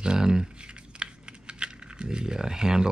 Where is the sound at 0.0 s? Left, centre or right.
Centre.